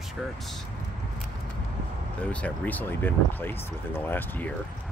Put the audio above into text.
Skirts. Those have recently been replaced within the last year.